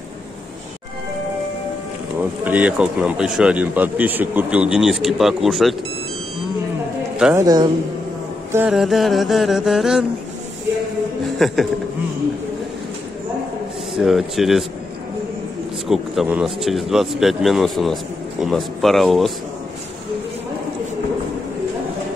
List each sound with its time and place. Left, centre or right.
2.4 s speech: centre
7.2 s a man's voice: centre
8.5 s speech: centre
11.3 s speech: centre
13.9 s speech: centre
15.9 s speech: centre